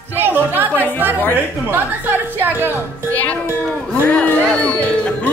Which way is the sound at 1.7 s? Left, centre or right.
Right.